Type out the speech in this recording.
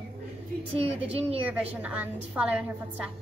To the Junior Eurovision and follow in her footsteps.